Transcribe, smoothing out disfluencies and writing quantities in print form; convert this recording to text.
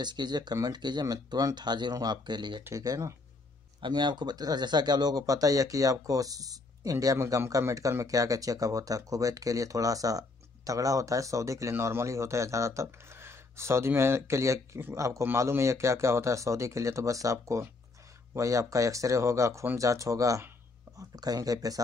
कीजिए, कमेंट कीजिए, मैं तुरंत हाजिर हूँ आपके लिए, ठीक है ना। अब मैं आपको बता, जैसा कि आप लोगों को पता ही है कि आपको इंडिया में गमका मेडिकल में क्या क्या चेकअप होता है। कुवैत के लिए थोड़ा सा तगड़ा होता है, सऊदी के लिए नॉर्मली होता है ज़्यादातर। सऊदी में के लिए आपको मालूम ही है क्या क्या होता है। सऊदी के लिए तो बस आपको वही आपका एक्सरे होगा, खून जांच होगा, कहीं कहीं पैसा।